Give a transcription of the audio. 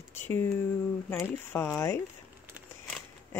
$2.95.